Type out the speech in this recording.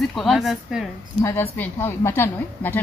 It called? Mother's parent. Mother's parent. How maternal, eh? Maternal.